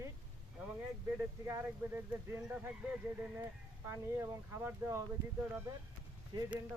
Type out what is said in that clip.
এবং এক বেডের থেকে আরেক বেডের যে ড্রেনটা থাকবে, যে ড্রেনে পানি এবং খাবার দেওয়া হবে দ্বিতীয় ধাপের, সেই ড্রেনটা।